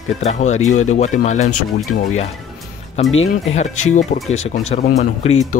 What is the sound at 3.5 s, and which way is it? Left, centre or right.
Speech, left.